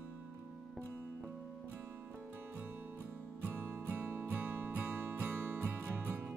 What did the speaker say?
(no speech)